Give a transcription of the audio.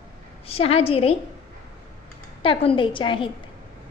शहाजिरे टाकून द्यायचे आहेत.